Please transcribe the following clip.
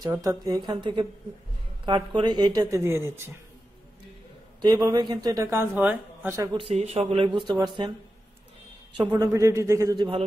অর্থাৎ এইখান থেকে কাট করে এইটাতে দিয়ে দিচ্ছে। তো এইভাবে কিন্তু এটা কাজ হয়। আশা করছি সকলেই বুঝতে পারছেন। সম্পূর্ণ ভিডিওটি দেখে যদি ভালো